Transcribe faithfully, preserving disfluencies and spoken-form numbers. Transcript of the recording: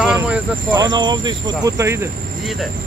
Tamo je zatvoreno. Ona ovde ispod Da. puta ide. Ide.